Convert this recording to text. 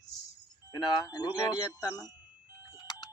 విన్నావా? ఎందుకు లేట్ చేస్తాను?